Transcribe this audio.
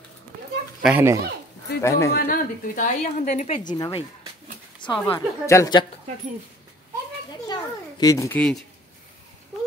पहने हैं पहने हैं। ना दी तू तो आई हंदे नहीं भेजी ना भाई 100 बार। चल चक खींच खींच।